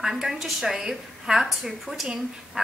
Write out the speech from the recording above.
I'm going to show you how to put in our